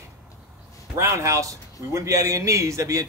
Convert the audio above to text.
Roundhouse. We wouldn't be adding in knees, that'd be a